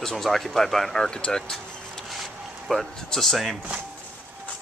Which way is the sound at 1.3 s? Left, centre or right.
Centre.